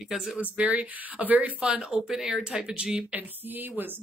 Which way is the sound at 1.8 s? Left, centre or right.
Centre.